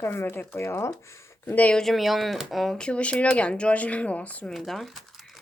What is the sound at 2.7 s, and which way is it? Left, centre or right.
Speech, centre.